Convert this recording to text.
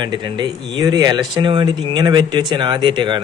കണ്ടിട്ടുണ്ട്. ഈ ഒരു ഇലക്ഷന് വേണ്ടിയിട്ട് ഇങ്ങനെ ബെറ്റ് വെച്ച് ഞാൻ ആദ്യമായിട്ട് കാണുന്നത്.